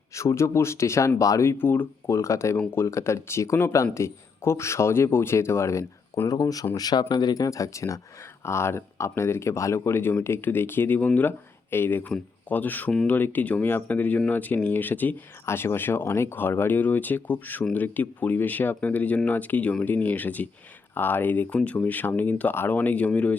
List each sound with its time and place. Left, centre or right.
0.1 s speech: left
1.5 s speech: left
2.0 s speech: left
2.6 s speech: left
6.2 s speech: left
8.4 s speech: left
15.4 s speech: left